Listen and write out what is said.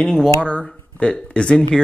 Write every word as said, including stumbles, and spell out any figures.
Water that is in here.